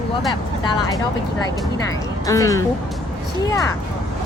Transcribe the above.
ว่าแบบดาราไอดอลไปกินอะไรกันที่ไหน เสร็จปุ๊บเชี่ย